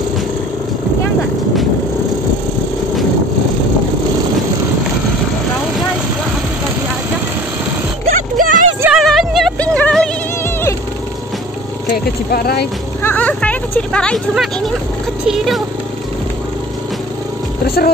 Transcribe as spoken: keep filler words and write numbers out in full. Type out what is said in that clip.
Ya enggak? Tahu guys, gua aku tadi aja. Lihat guys, jalannya tinggali. Kayak ke Ciparay. Heeh, kayak ke Ciparay, cuma ini kecil. Terus seru.